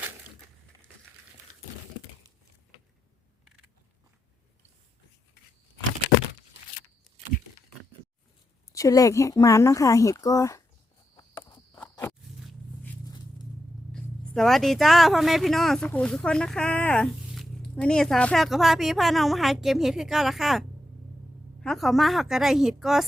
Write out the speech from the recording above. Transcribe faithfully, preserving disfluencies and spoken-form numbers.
ชุดเล็กแหกมันเนาะค่ะเห็ดก็ สวัสดีจ้าพ่อแม่พี่น้องสุขุสุขคนนะคะ วันนี้สาวแพรกับพาพี่พาน้องมาหาเก็บเห็ดคือเก่าละค่ะ เขาเขามาเขาก็ได้เห็ดก็